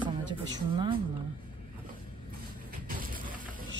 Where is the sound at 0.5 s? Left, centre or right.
Centre.